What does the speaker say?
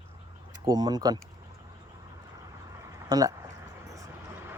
กลุ่มมันก่อน นั่นแหละ